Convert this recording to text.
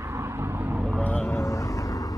拜拜。